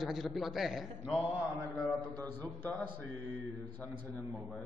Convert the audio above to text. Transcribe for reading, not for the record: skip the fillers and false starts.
Facis la pilota, eh? No, han aclarat tots els dubtes i s'han ensenyat molt bé.